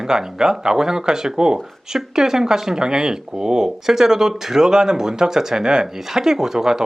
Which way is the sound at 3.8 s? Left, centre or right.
Centre.